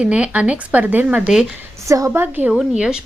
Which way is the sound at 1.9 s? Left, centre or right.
Right.